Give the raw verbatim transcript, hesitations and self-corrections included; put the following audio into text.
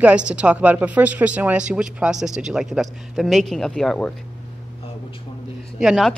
Guys to talk about it, but first, Kristen, I want to ask you, which process did you like the best? The making of the artwork. Uh, which one of these? Yeah, not